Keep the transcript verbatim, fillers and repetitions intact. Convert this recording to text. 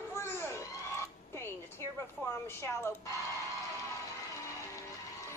Brilliant! Changed here before shallow.